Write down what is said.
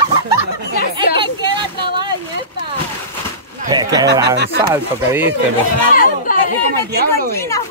Es que queda trabada en esta. Qué gran salto que diste, pues. Como el diablo,.